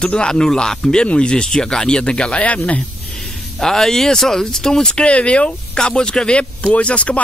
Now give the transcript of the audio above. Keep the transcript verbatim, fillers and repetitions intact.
Tudo no lápis mesmo, não existia caneta naquela época, né? Aí só, todo mundo escreveu, acabou de escrever, pôs as